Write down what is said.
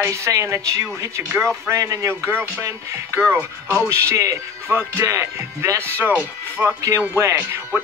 Saying that you hit your girlfriend and your girlfriend, girl, oh shit, fuck that, that's so fucking whack. What?